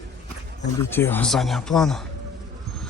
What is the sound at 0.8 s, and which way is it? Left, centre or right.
Speech, centre.